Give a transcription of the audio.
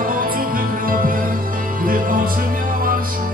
Ocuchy krople, gdy oczy miałaś.